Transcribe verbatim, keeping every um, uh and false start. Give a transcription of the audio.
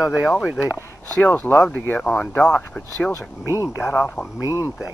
They always, they seals love to get on docks, but seals are mean, god awful mean things.